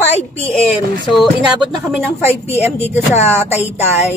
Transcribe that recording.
5 p.m. So, inabot na kami ng 5 p.m. dito sa Taytay.